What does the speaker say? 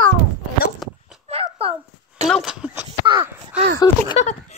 Nope. Nope.